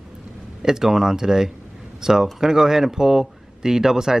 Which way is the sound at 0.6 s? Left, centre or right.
Centre.